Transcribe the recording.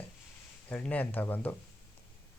ಎರಡನೇ ಹಂತ ಬಂದು.